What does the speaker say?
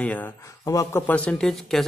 नहीं आया। अब आपका परसेंटेज कैसे।